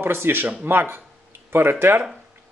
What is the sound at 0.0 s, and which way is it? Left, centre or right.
Speech, right.